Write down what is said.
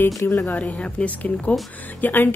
Day cream लगा रहे हैं अपनी स्किन को या एंटी।